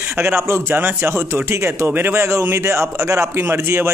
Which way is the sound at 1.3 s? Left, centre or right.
Right.